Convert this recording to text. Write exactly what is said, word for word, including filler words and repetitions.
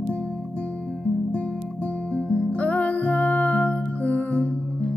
Alogum.